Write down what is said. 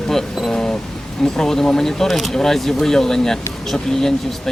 Ми проводимо моніторинг і в разі виявлення, що клієнтів стає.